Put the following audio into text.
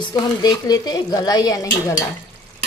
इसको हम देख लेते हैं गला या नहीं गला।